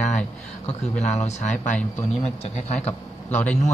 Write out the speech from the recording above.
ได้ ก็คือเวลาเราใช้ไปตัวนี้มันจะคล้ายๆกับเราได้นวด